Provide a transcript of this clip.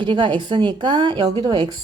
길이가 x니까 여기도 x.